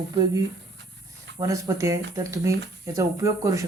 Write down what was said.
उपयोगी वनस्पती आहे, तर तुम्ही याचा उपयोग करू शकता.